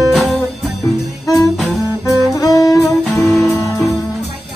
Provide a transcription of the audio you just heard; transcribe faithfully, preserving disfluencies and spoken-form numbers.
(no speech)